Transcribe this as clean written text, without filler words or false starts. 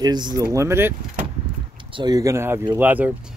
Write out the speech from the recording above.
Is the Limited. So you're going to have your leather.